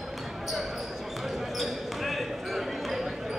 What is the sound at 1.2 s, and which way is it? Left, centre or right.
Basketball bounce, centre.